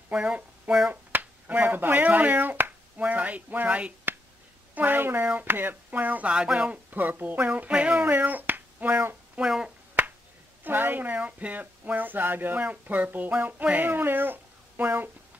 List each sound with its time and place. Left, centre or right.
0.1 s speech: centre
6.7 s speech: right
8.1 s finger snapping: right
9.4 s speech: centre
10.0 s finger snapping: right
10.6 s speech: right